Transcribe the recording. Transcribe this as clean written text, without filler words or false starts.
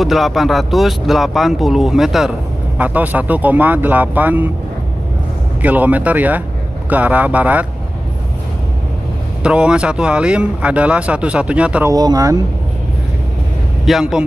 880 meter atau 1,8 km ya ke arah barat. Terowongan 1 Halim adalah satu-satunya terowongan yang